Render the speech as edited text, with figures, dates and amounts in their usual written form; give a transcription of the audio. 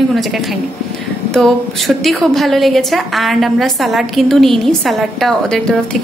কোনো জায়গায় খাইনি। তো সত্যি খুব ভালো লেগেছে। অ্যান্ড আমরা সালাড কিন্তু নিইনি, সালাডটা ওদের তরফ থেকে।